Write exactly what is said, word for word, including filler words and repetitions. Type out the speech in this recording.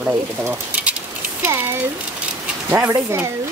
ഇവിടെ ഇരിക്കട്ടെ. So, ഞാൻ എവിടെ ഇരിക്കണം?